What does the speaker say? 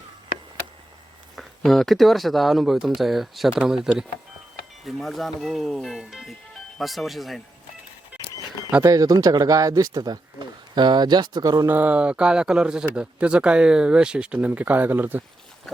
किती वर्षाचा अनुभव आहे तुमचा या क्षेत्रामध्ये तरी? ते माझा अनुभव एक 5-6 वर्षाचा आहे ना. आता याच्या तुमच्याकडे गाय दिसतात जास्त करून काळ्या कलरच्याच आहेत, त्याचं काय वैशिष्ट्य नेमके काळ्या कलरचं?